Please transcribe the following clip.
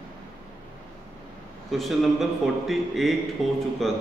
Question number 48 हो चुका।